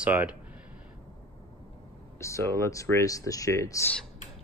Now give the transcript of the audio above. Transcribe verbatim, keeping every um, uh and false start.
Side. So let's raise the shades.